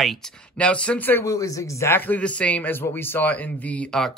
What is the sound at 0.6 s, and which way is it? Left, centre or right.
Speech, centre.